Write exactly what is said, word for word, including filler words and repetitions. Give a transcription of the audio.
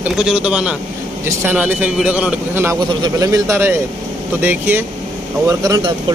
Icon को जरूर दबाना, जिससे आने वाली सभी वीडियो का नोटिफिकेशन आपको सबसे पहले मिलता रहे। तो देखिए ओवर करंट।